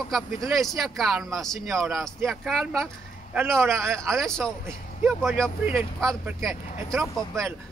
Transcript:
Ho capito, lei stia calma, signora, stia calma. Allora, adesso io voglio aprire il quadro perché è troppo bello.